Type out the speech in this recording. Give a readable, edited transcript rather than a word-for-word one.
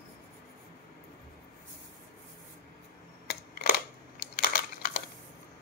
(no speech)